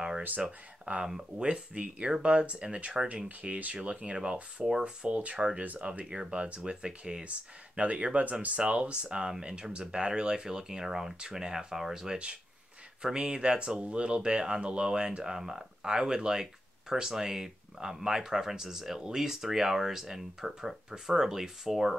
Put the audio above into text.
hours. So with the earbuds and the charging case, you're looking at about 4 full charges of the earbuds with the case. Now the earbuds themselves, in terms of battery life, you're looking at around 2.5 hours, which for me, that's a little bit on the low end. I would like, personally, my preference is at least 3 hours and preferably 4.